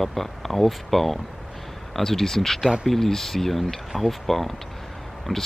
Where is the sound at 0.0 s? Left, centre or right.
Centre.